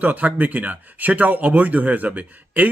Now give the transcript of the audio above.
থাকবে কিনা, সেটাও অবৈধ হয়ে যাবে। এই।